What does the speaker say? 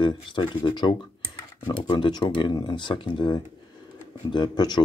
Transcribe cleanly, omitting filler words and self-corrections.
Straight to the choke and open the choke and suck in the petrol.